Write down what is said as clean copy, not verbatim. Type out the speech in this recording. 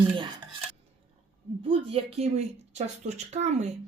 Будь-якими часточками.